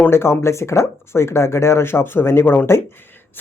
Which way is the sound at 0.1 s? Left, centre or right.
Left.